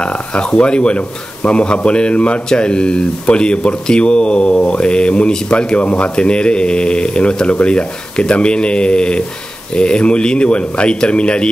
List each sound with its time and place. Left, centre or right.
0.0 s speech: centre